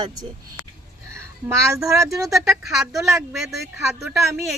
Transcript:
আছে। মাছ ধরার জন্য তো একটা খাদ্য লাগবে, তো এই খাদ্যটা আমি।